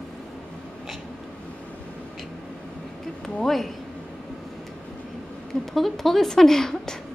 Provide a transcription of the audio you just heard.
Good boy. Now pull this one out.